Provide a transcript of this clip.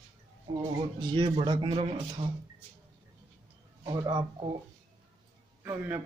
और ये बड़ा कमरा था। और आपको मैं।